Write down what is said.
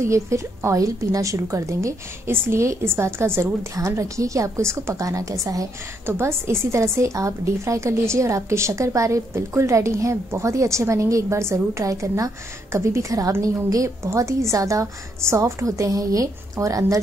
ये फिर ऑयल पीना शुरू कर देंगे। इसलिए इस बात का ज़रूर ध्यान रखिए कि आपको इसको पकाना कैसा है। तो बस इसी तरह से आप डीप फ्राई कर लीजिए और आपके शक्करपारे बिल्कुल रेडी हैं। बहुत ही अच्छे बनेंगे, एक बार ज़रूर ट्राई करना, कभी भी ख़राब नहीं होंगे। बहुत ही ज़्यादा सॉफ्ट होते हैं ये और अंदर।